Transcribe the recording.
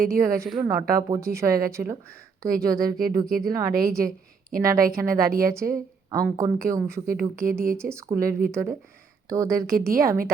দেরি হয়ে গেছিলো, 9:25 হয়ে গেছিলো। তো এই যে ওদেরকে ঢুকিয়ে দিলাম। আর এই যে এনারা এখানে দাঁড়িয়ে আছে, অঙ্কনকে অংশুকে ঢুকিয়ে দিয়েছে স্কুলের ভিতরে। তো ওদেরকে দিয়ে আমি।